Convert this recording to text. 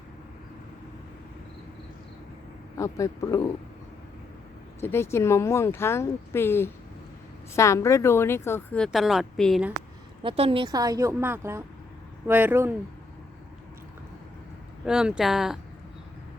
เอาไปปลูก จะได้กินมะม่วงทั้งปี สามฤดูนี่ก็คือตลอดปีนะ แล้วต้นนี้เขาอายุมากแล้ว วัยรุ่น เริ่มจะ